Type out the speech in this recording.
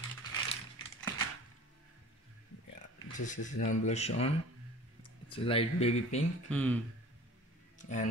Yeah, this is now blush on. It's a light baby pink. And